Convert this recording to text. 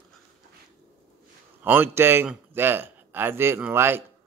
Only thing that I didn't like